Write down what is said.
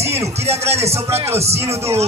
Queria agradecer o patrocínio do